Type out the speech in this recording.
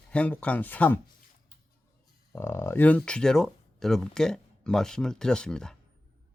행복한 삶, 이런 주제로 여러분께 말씀을 드렸습니다.